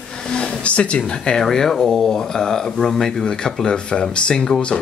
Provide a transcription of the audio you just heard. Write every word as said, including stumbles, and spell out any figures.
Sitting area, or uh, a room maybe with a couple of um, singles or